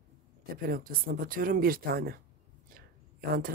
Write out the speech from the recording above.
Tepe noktasına batıyorum bir tane. Yan